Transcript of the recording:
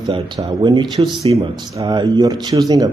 That when you choose Cmax, you're choosing a